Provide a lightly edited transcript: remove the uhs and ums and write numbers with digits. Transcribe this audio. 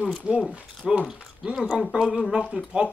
Didn't someone tell you not to talk?